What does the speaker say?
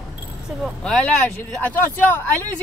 C'est bon. Voilà, attention, allez-y.